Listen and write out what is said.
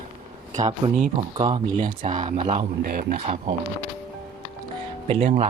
ครับวันนี้ผมก็มีเรื่องจะมาเล่าเหมือนเดิมนะครับผม เป็นเรื่องราว